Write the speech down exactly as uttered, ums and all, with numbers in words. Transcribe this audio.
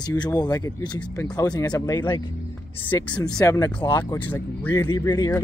As usual, like it usually been closing as of late, like six and seven o'clock, which is like really, really early.